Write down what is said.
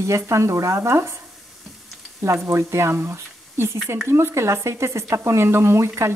Ya están doradas, las volteamos. Y si sentimos que el aceite se está poniendo muy caliente,